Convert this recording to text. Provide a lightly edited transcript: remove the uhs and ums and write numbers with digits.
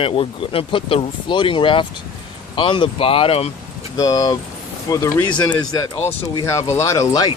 We're going to put the floating raft on the bottom. For the reason is that also we have a lot of light.